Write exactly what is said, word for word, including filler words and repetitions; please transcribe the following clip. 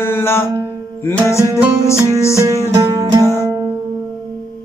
لا لا سي دو سي سي لا.